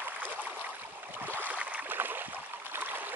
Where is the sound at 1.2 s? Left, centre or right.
Right.